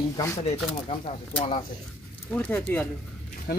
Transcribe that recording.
গামছা লে, তো হামার গামছা আছে, তুয়ালা আছে। কুড় थे तुई आलु?